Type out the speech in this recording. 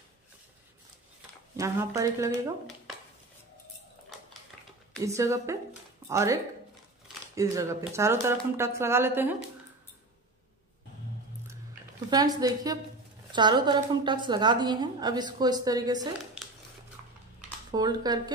यहाँ पर एक लगेगा इस जगह पे और एक इस जगह पे। चारों तरफ हम टक्स लगा लेते हैं। तो फ्रेंड्स देखिए चारों तरफ हम टक्स लगा दिए हैं। अब इसको इस तरीके से फोल्ड करके।